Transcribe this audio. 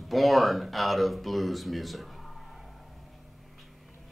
Born out of blues music.